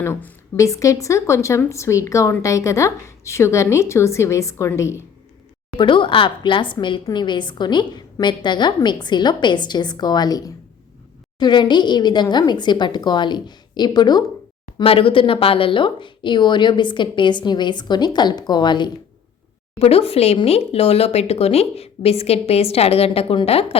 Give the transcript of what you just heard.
Biscuits కొంచెం స్వీట్గా ఉంటాయి కదా, షుగర్ని చూసి వేసుకోండి. ఇప్పుడు హాఫ్ గ్లాస్ మిల్క్ని వేసుకొని మెత్తగా మిక్సీలో పేస్ట్ చేసుకోవాలి. చూడండి, ఈ విధంగా మిక్సీ పట్టుకోవాలి. ఇప్పుడు మరుగుతున్న పాలల్లో ఈ ఓరియో బిస్కెట్ పేస్ట్ని వేసుకొని కలుపుకోవాలి. ఇప్పుడు ఫ్లేమ్ని లోలో పెట్టుకొని బిస్కెట్ పేస్ట్ అడగంటకుండా.